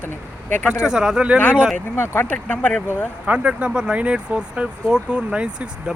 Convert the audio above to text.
ಯಾಕಂದ್ರೆ ಅಷ್ಟೇ ಸರ್, ಅದರಲ್ಲಿ ಏನು. ನಿಮ್ಮ ಕಾಂಟ್ಯಾಕ್ಟ್ ನಂಬರ್ ಹೇಳ್ಬೋದಾ? Contact number 98454296.